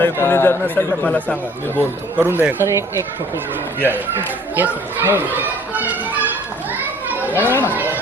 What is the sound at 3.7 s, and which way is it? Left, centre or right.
Speech, right.